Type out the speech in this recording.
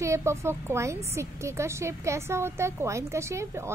Shape of a coin, सिक्के का shape कैसा होता है, कॉइन का शेप।